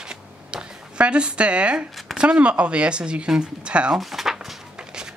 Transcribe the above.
Fred Astaire. Some of them are obvious, as you can tell.